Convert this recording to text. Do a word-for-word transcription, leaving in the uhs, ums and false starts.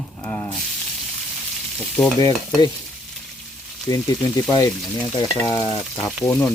Ah, October three, twenty twenty-five. Ano yan taga sa kahaponon.